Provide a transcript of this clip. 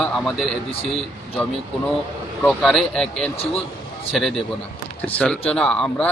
আমাদের এডিসি জমি কোনো প্রকারে 1 ইঞ্চিও ছেড়ে দেব না। সেই জন্য আমরা।